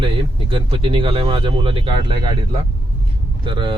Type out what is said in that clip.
गणपती निघालाय, माझ्या मुलाने काढलाय गाडीतला. तर.